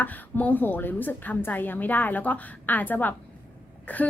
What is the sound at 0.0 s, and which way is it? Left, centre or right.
A woman's voice, left.